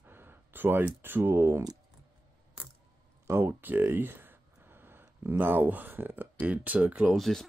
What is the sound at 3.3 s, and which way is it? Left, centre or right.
Speech, right.